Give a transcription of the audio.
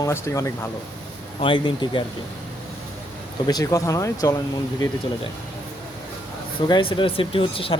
Lasting অনেক ভালো, অনেক দিন টিকে আর কি। তো বেশি কথা নয়, চলেন মূল ভিডিওতে চলে যায়। সো গাইস, এটার সেফটি হচ্ছে।